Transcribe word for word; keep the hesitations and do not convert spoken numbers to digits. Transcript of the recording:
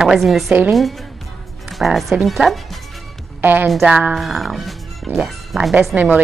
I was in the sailing, uh, sailing club, and uh, yes, my best memory.